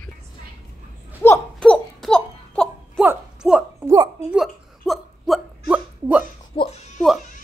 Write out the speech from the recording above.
What? What? What? What? What? What? What? What? What? What? What? What? What?